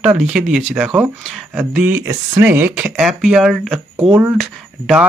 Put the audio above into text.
লিখে দিয়েছি, দেখো, the snake appeared cold.